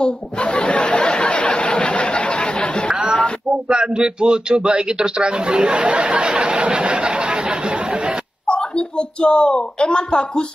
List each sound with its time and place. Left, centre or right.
0.0 s a sound: left
1.5 s chatter: left
3.6 s speech: right
8.5 s speech: left